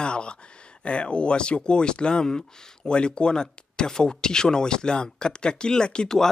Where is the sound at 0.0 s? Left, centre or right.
Left.